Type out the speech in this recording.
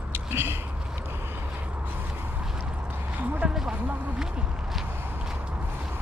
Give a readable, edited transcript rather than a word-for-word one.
मोटरले घरमा रोक्नु नि।